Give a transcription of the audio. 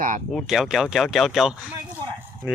อู้ แจ๋ว แจ๋ว แจ๋ว แจ๋ว แจ๋ว